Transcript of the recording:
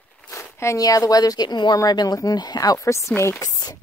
And yeah, the weather's getting warmer. I've been looking out for snakes.